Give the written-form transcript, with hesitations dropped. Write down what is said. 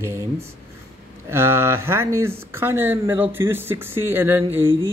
Games. Hackney's kind of middle too, 60 and then 80.